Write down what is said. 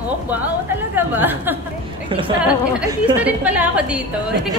Oh, wow, talaga ba? Artista rin pala ako dito. Hindi.